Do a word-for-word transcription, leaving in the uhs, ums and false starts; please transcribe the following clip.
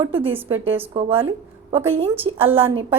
పొట్టు తీసి పెట్టేసుకోవాలి. ఒక ఇంచి అల్లాన్ని పై